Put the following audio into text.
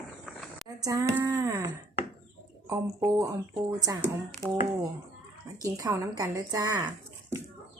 แล้วจ้า อ่อมปู อ่อมปูจ้า อ่อมปู มากินข้าวนำกันเด้อจ้า